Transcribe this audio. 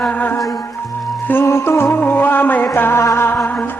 ย ถึงตัวไม่ตาย